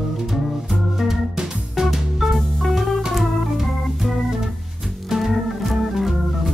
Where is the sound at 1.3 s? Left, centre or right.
Centre.